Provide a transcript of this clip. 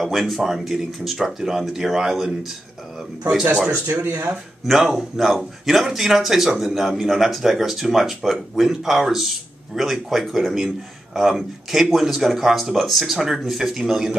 Wind farm getting constructed on the Deer Island. Protesters too, do you have? No, no. You know, I'd say something, not to digress too much, but wind power is really quite good. I mean, Cape Wind is going to cost about $650 million.